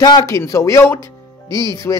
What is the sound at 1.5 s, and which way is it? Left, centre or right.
Speech, right.